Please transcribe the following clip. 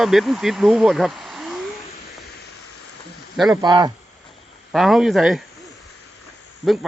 เบ็ดมันติดรูโพดครับ แล้วละปลา ปลาเฮาอยู่ไส เบิ่งปลา